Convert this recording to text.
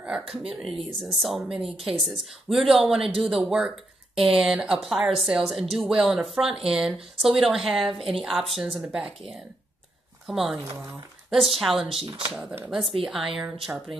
Our communities in so many cases. We don't want to do the work and apply ourselves and do well on the front end so we don't have any options in the back end. Come on, you all. Let's challenge each other. Let's be iron sharpening.